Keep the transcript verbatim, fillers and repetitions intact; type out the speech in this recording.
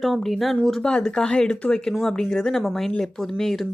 அப்படின்னா நூறுரூபா அதுக்காக எடுத்து வைக்கணும் அப்படிங்கிறது நம்ம மைண்டில் எப்போதுமே இருந்து.